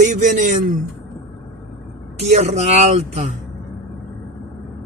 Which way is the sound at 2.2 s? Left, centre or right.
Right.